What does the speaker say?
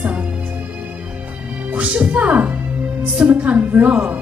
Kush ju tha se më kanë vra?